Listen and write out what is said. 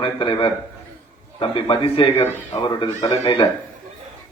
துணைத் தலைவர் தம்பி மதிசேகர் அவருடைய தலைமையில.